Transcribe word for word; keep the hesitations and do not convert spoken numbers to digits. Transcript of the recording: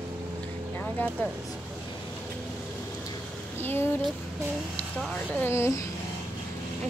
Now I got those. Beautiful garden. I